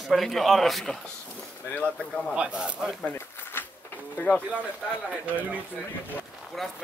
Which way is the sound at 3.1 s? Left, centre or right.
Left.